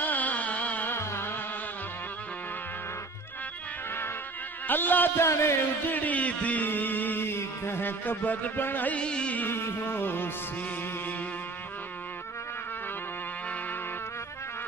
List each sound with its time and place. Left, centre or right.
0.0 s music: left
0.9 s music: left
4.6 s music: left
5.2 s a man's voice: left
5.9 s music: left
8.9 s music: centre
9.5 s music: left